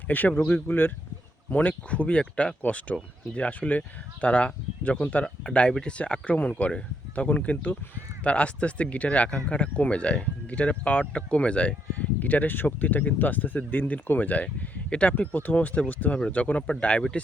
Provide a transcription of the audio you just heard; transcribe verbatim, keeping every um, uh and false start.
এইসব রোগীগুলোর মনে খুবই একটা কষ্ট যে আসলে তারা যখন তার ডায়াবেটিসে আক্রমণ করে তখন কিন্তু তার আস্তে আস্তে গিটারের আকাঙ্ক্ষাটা কমে যায়, গিটারের পাওয়ারটা কমে যায়, গিটারের শক্তিটা কিন্তু আস্তে আস্তে দিন দিন কমে যায়। এটা আপনি প্রথম অবস্থায় বুঝতে পারবেন যখন আপনার ডায়াবেটিস।